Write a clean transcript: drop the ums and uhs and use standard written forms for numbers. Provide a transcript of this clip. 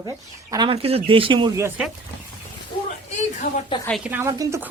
আর আমার কিছু দেশি মুরগি আছে, ওরা এই খাবারটা খায় কিনা আমার কিন্তু।